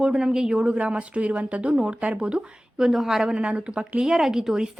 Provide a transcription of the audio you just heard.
Gold ನಮಗೆ 7 gram ಅಷ್ಟು ಇರುವಂಥದ್ದು ನೋಡ್ತಾ ಇರ್ಬೋದು. ಈ ಒಂದು ಹಾರವನ್ನು ನಾನು ತುಂಬ ಕ್ಲಿಯರ್ ಆಗಿ ತೋರಿಸ್ತಾ.